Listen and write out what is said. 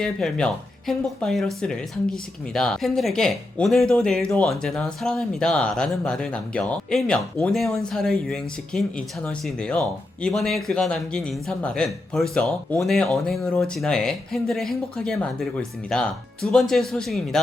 별명 행복 바이러스를 상기시킵니다. 팬들에게 오늘도 내일도 언제나 사랑합니다 라는 말을 남겨 일명 온해원사를 유행시킨 이찬원 씨인데요. 이번에 그가 남긴 인사말은 벌써 온해 언행으로 진화해 팬들을 행복하게 만들고 있습니다. 두 번째 소식입니다.